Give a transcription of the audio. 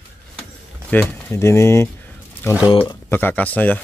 Oke, ini untuk bekakasnya ya.